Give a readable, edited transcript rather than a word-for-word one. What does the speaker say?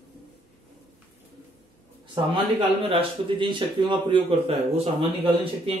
सामान्य काल में राष्ट्रपति जिन शक्तियों का प्रयोग करता है वो सामान्यकालीन शक्तियां।